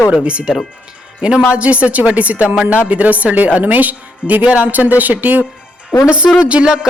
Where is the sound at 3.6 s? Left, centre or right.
Right.